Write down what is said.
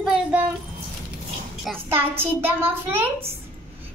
పెడదాం. స్టార్ట్ చేద్దామా ఫ్రెండ్స్?